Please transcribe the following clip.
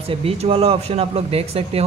से बीच वाला ऑप्शन आप लोग देख सकते हो।